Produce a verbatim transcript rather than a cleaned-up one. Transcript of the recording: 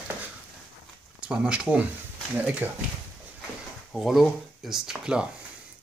Zweimal Strom in der Ecke. Rollo ist klar.